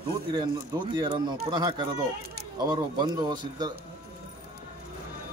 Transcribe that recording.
ದೂತಿಯರನ್ನು ಪುನಃ ಕರೆದು ಅವರು ಬಂದು ಸಿದ್ಧ.